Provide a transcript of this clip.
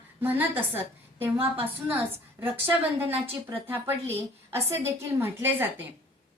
म्हणत असत. तेव्हापासूनच रक्षाबंधनाची प्रथा पडली असे देखील म्हटले जाते.